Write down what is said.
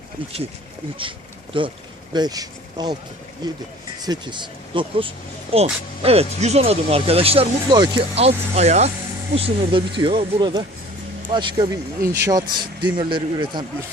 2, 3, 4, 5, 6, 7, 8, 9, 10. Evet, 110 adım arkadaşlar. Mutlaka ki alt ayağı bu sınırda bitiyor. Burada başka bir inşaat demirleri üreten bir